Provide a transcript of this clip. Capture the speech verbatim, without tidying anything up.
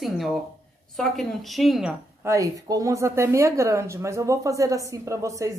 Assim, ó. Só que não tinha, aí ficou umas até meia grande, mas eu vou fazer assim pra vocês.